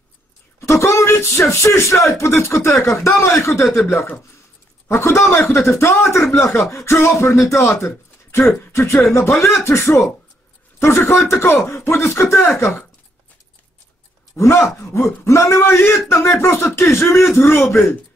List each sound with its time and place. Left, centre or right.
0.6 s a sound: left
2.1 s speech: left
3.6 s speech: centre
4.8 s a man's voice: left
14.3 s speech: left